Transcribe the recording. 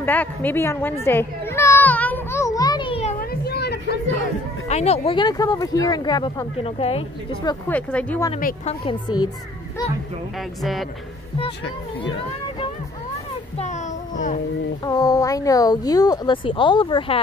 Back, maybe on Wednesday. No, I'm already. I want to see all the pumpkins. I know. We're going to come over here and grab a pumpkin, okay? Just real quick, because I do want to make pumpkin seeds. Exit. Check the, I don't want it though. Oh, I know. You, let's see, Oliver has.